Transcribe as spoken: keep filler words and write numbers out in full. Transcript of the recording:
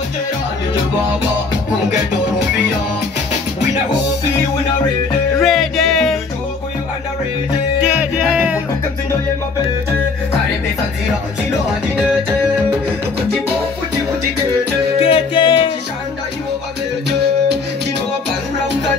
Baba kunge dorofia. We not hope, we not ready. Ready. Talk you underrated. Dede. Kamzindo yemapete. Karebesa nzira zvino handinete. Kuti bofu kuti kete. Kete. Shanda ivo vavete. Tinovabvarura.